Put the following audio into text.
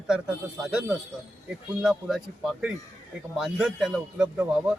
अर्थाचं साधन नसतं. एक फुलना फुलाची पाकळी, एक मानधन त्यांना उपलब्ध व्हावं.